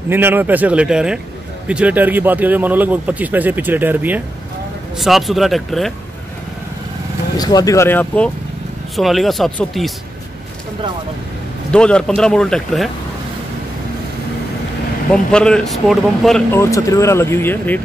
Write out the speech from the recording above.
99 पैसे अगले टायर हैं। पिछले टायर की बात करें मानो लगभग 25 पैसे पिछले टायर भी हैं। साफ सुथरा ट्रैक्टर है। इसके बाद दिखा रहे हैं आपको सोनालिका 730, 2015 मॉडल ट्रैक्टर है। Bumper, sport bumper और छतरी वगैरह लगी हुई है। रेट?